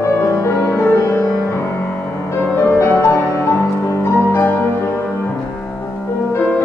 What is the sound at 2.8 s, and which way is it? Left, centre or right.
Music, left.